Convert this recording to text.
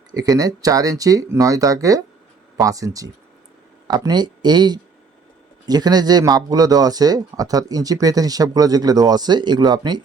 এখানে 4 ইঞ্চি 9 দাগে 5 ইঞ্চি। আপনি এই যেখানে যে মাপগুলো দেওয়া আছে, অর্থাৎ ইঞ্চি পেতের হিসাবগুলো যেগুলো দেওয়া আছে, এগুলো আপনি